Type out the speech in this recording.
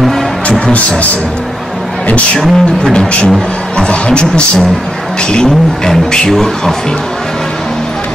To processing, ensuring the production of 100% clean and pure coffee.